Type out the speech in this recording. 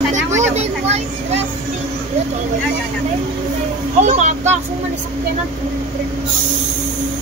The golden white dress thing. Oh my gosh, so many sakyanan.